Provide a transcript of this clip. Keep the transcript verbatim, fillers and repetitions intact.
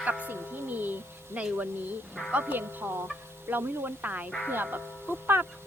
กับสิ่งที่มีในวันนี้ก็เพียงพอ เราไม่รู้วันตายเผื่อแบบปุ๊บปั๊บ